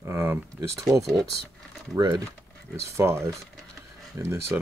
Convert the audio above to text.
is 12 volts, red is 5, and this I